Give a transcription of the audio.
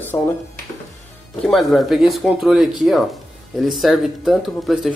Né? O que mais, galera? Peguei esse controle aqui, ó. Ele serve tanto pro PlayStation.